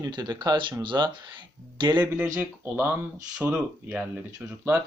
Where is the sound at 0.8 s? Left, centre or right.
Right.